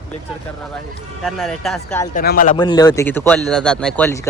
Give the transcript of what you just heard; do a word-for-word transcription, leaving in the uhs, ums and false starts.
Lecture करणार आहे. करणार आहे. टास्क आलता ना, मला म्हणले होते की तू कॉलेजला जात नाही, कॉलेज.